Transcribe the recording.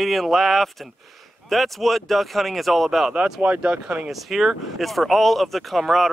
And laughed, and that's what duck hunting is all about. That's why duck hunting is here. It's for all of the camaraderie.